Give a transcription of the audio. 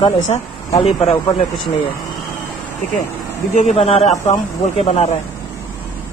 ऐसा खाली पड़ा, ऊपर में कुछ नहीं है, ठीक है। वीडियो भी बना रहे हैं आपको, हम बोल के बना रहे हैं।